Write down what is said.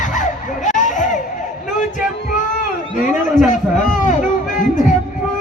నువ్వు చెప్పు. నేనేమన్నాను సార్? నువ్వే చెప్పు.